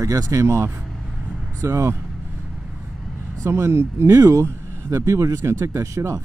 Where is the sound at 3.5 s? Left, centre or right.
Right.